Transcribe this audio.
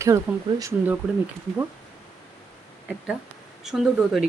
ওরকম করে সুন্দর করে মেখে নেবো, একটা সুন্দর ডো তৈরি।